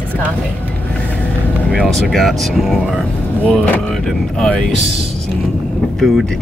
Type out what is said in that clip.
It's coffee. And we also got some more wood and ice and food to